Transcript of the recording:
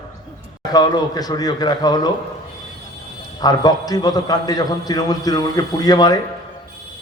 রাখা হলো, ওকে সরিয়ে ওকে রাখা হলো। আর বকটির মতো কাণ্ডে যখন তৃণমূল তৃণমূলকে পুড়িয়ে মারে।